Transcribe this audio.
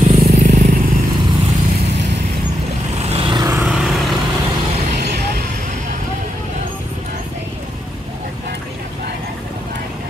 (no speech)